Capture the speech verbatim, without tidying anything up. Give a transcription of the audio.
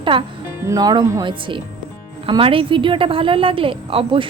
নরম হয়েছে। আমার এই ভিডিওটা ভালো লাগলে অবশ্যই।